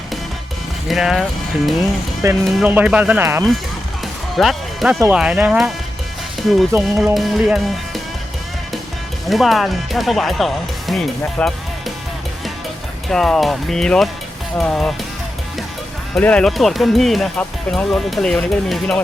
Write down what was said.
นี่นะถึงเป็นโรงพยาบาลสนาม รัฐลาดสวายนะฮะ อยู่ตรงโรงเรียน อนุบาลลาดสวาย2นี่นะครับ ก็มีรถ เขาเรียกอะไรรถตรวจเคลื่อนที่นะครับ เป็นห้องรถเอ็กซเรย์วันนี้ก็จะมีพี่น้อง